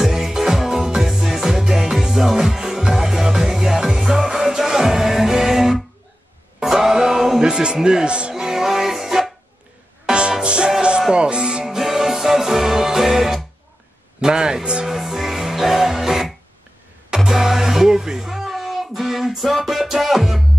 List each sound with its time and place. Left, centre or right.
0.0 s music: centre
1.0 s music: centre
1.3 s music: centre
7.3 s music: right
8.4 s music: centre
10.4 s music: right
11.8 s music: centre
14.2 s speech: right
14.9 s music: centre